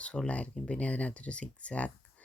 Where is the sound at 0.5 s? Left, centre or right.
Centre.